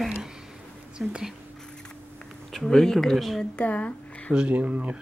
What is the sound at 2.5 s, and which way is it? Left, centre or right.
Speech, centre.